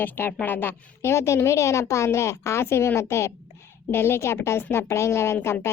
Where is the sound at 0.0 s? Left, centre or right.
Left.